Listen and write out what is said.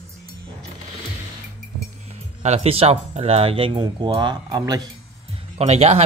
Hay là phía sau hay là dây nguồn của âm ly. Con này giá.